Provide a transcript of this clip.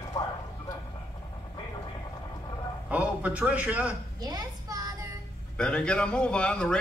Oh, Patricia. Yes, Father. Better get a move on. The